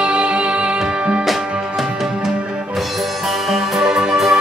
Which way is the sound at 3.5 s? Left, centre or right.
Centre.